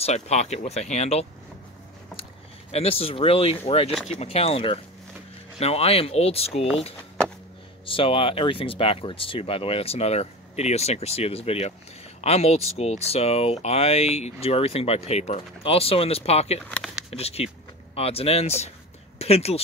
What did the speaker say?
Side pocket with a handle. And this is really where I just keep my calendar. Now, I am old schooled, so everything's backwards too, by the way. That's another idiosyncrasy of this video. I'm old schooled, so I do everything by paper. Also in this pocket, I just keep odds and ends, pencil.